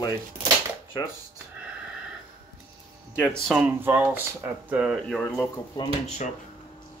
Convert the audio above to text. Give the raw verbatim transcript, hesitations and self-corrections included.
Just get some valves at uh, your local plumbing shop.